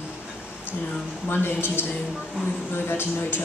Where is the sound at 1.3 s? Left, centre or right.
Left.